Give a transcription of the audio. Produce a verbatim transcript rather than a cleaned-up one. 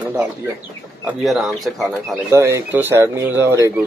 डाल दिया, अब ये आराम से खाना खा लेगा। एक तो सैड न्यूज़ है और एक गुड।